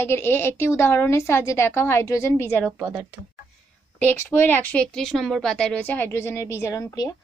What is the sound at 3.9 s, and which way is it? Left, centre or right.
Speech, left.